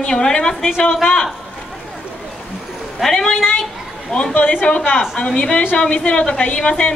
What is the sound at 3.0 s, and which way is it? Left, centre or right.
Speech, centre.